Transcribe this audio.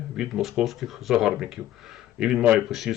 від московських загарбників. І він має посісти.